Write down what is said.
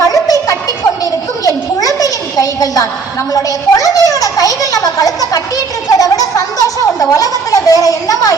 கழுத்தை கட்டி கொண்டிருக்கும் என் குழந்தையின் கைகள் தான். நம்மளுடைய குழந்தையோட கைகள் நம்ம கழுத்தை கட்டிட்டு இருக்கிறத விட சந்தோஷம் இந்த உலகத்துல வேற என்னமா?